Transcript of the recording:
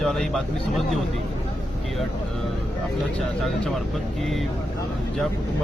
मला ही बातमी समजली होती की आपल्या चॅनलच्या मार्फत की ज्या कुटुंबा.